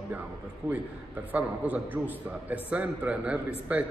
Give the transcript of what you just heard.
Abbiamo, per cui per fare una cosa giusta e sempre nel rispetto.